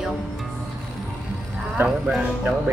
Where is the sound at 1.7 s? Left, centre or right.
Centre.